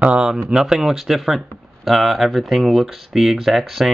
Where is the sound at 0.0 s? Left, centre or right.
Right.